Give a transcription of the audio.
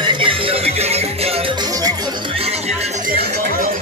Endi bugun ko'pkari. Bugun to'yga kelin deya polvon.